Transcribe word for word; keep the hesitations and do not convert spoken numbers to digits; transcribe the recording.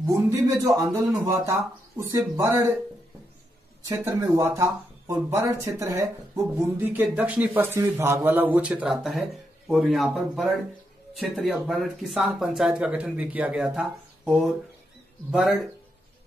बूंदी में जो आंदोलन हुआ था उसे बरड़ क्षेत्र में हुआ था और बरड़ क्षेत्र है वो बूंदी के दक्षिणी पश्चिमी भाग वाला वो क्षेत्र आता है। और यहाँ पर बरड़ क्षेत्र या बरड़ किसान पंचायत का गठन भी किया गया था और बरड़।